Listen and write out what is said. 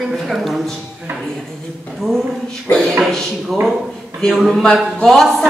Prontos. E depois, quando ela chegou, deu-lhe uma coça.